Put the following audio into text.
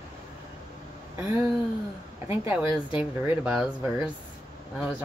Oh, I think that was David Rudabaugh's verse. That was